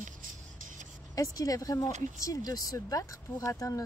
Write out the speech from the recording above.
Est-ce qu'il est vraiment utile de se battre pour atteindre